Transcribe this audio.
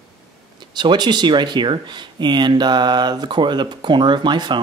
So what you see right here in the corner of my phone.